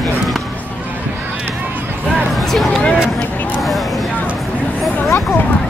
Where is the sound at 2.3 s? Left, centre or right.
Centre.